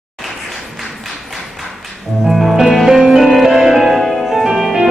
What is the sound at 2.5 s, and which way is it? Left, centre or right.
Music, centre.